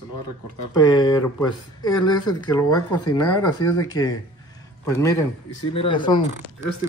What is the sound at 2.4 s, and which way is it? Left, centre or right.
A man's voice, centre.